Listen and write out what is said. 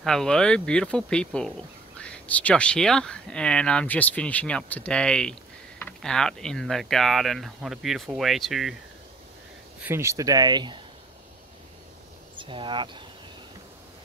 Hello, beautiful people. It's Josh here, and I'm just finishing up today out in the garden. What a beautiful way to finish the day. It's out.